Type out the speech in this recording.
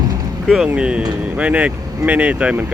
เครื่องนี่ไม่แน่ใจเหมือนกัน